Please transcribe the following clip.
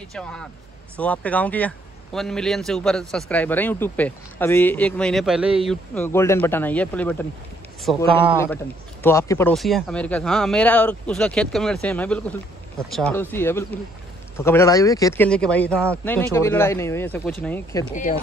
चौहान। सो आपके गांव की है? 1 मिलियन से ऊपर सब्सक्राइबर है यूट्यूब पे। अभी एक महीने पहले गोल्डन बटन आई है, play button. सो कहाँ? Play button. तो आपकी पड़ोसी है? अमेरिका से। हाँ, मेरा और उसका खेत का मेड़ सेम है बिल्कुल। अच्छा। पड़ोसी है बिल्कुल। तो कभी लड़ाई हुई है खेत के लिए कि भाई इतना क्यों छोड़ दिया? नहीं, नहीं, कभी लड़ाई नहीं हुई, ऐसा कुछ नहीं। खेत को क्या?